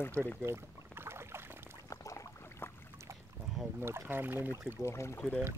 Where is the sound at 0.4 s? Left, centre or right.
Right.